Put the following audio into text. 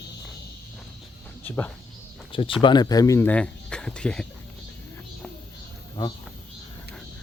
저 집안에 뱀 있네. 그 뒤에. 어?